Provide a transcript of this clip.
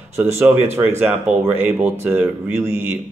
So the Soviets, for example, were able to really